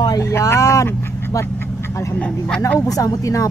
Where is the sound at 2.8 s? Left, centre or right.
Left.